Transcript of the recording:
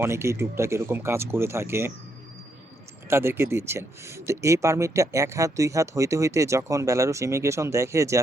অনেকেই টুকটাক এরকম কাজ করে থাকে, তাদেরকে দিচ্ছেন। তো এই পারমিটটা এক হাত দুই হাত হইতে হইতে যখন বেলারুশ ইমিগ্রেশন দেখে যে